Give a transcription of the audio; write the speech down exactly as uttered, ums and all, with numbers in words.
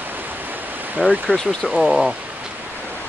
Merry Christmas to all.